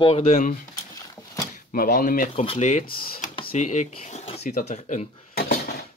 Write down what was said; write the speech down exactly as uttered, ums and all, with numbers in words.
Borden, maar wel niet meer compleet, zie ik. Ik zie dat er een